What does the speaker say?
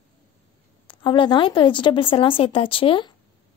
அவ்வளோதான். இப்போ வெஜிடபிள்ஸ் எல்லாம் சேர்த்தாச்சு.